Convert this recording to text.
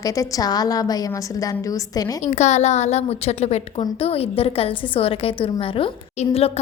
నాకైతే చాలా భయం అసలు దాన్ని చూస్తేనే. ఇంకా అలా అలా ముచ్చట్లు పెట్టుకుంటూ ఇద్దరు కలిసి సోరకాయ తురిమారు. ఇందులో.